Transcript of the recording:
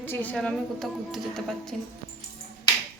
আর আমি কোথাও ঘুরতে যেতে পারছি না।